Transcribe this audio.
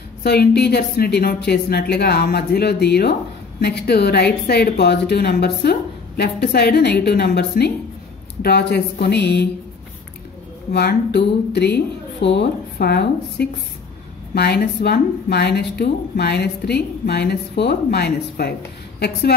So ఇంటీజర్స్ని denote చేసినట్లుగా మధ్యలో 0, next right side positive numbers, left side negative నెంబర్స్ని draw చేసుకొని 1 2 3 4 5 6 -1 -2 -3 -4 -5. X.